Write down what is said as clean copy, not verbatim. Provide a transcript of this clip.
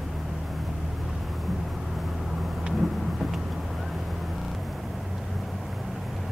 (no speech)